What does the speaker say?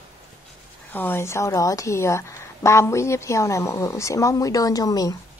Rồi sau đó thì 3 mũi tiếp theo này mọi người cũng sẽ móc mũi đơn cho mình.